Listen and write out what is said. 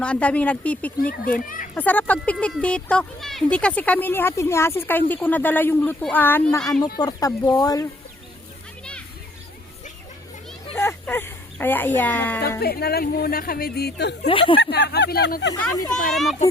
Ang daming nagpipiknik din. Masarap pagpiknik dito. Hindi kasi kami nihatid ni Asis kaya hindi ko nadala yung lutuan na ano portable. Kaya ayan. Kape na lang muna kami dito. Kakape lang. Nagpunta kami dito para magkape.